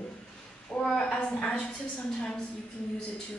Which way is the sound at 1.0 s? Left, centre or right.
Left.